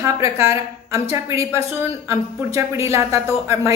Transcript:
हा प्रकार आमच्या पिढीपासून पुढच्या पिढीला आता तो.